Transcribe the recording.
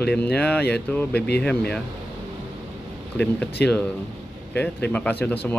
Klimnya yaitu baby ham ya, klim kecil. Oke, terima kasih untuk semua.